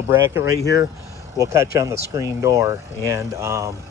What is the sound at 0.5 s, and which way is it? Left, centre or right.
Speech, left.